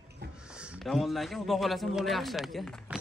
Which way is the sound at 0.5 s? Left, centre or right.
Centre.